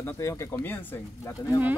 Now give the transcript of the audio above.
No te dijo que comiencen, la teníamos.